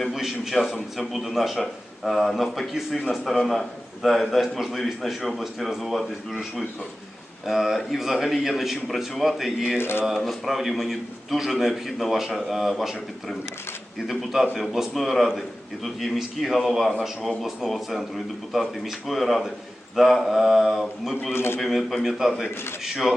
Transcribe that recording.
Найближчим часом це буде наша навпаки сильна сторона, да, і дасть можливість нашій області розвиватись дуже швидко. І взагалі є над чим працювати, і насправді мені дуже необхідна ваша підтримка. І депутати обласної ради, і тут є міський голова нашого обласного центру, і депутати міської ради. Да, ми будемо пам'ятати, що